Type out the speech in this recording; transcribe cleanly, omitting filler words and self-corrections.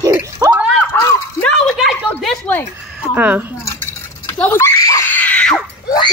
No, we gotta go this way. So.